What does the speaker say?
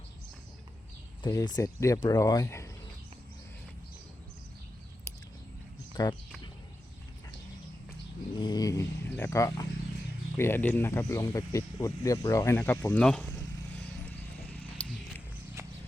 เทเสร็จเรียบร้อย ครับ นี่แล้วก็ เกลี่ยดินนะครับ ลงไปปิดอุดเรียบร้อยนะครับผมเนาะ